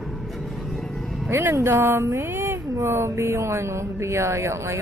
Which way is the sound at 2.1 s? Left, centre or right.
Right.